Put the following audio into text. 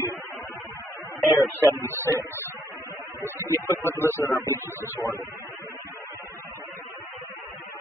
Air 76. Let's give you a quick look at listen at our beaches this morning.